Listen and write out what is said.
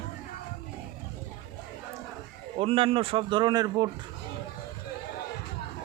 অন্যান্য সব ধরনের বোট।